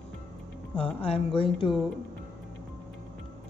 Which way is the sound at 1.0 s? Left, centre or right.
Left.